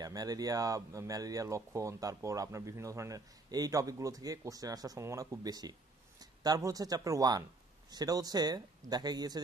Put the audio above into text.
ম্যালেরিয়ার লক্ষণ, তারপর আপনার বিভিন্ন ধরনের এই টপিকগুলো থেকে কোশ্চেন আসার সম্ভাবনা খুব বেশি। তারপর হচ্ছে চ্যাপ্টার 1, সেটা হচ্ছে দেখা গিয়েছে।